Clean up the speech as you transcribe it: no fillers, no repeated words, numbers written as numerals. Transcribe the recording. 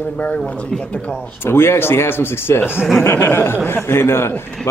And Mary ones that you got to call. We actually had some success. And